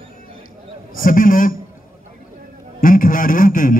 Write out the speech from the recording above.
सभी लोग इन खिलाड़ियों के लिए।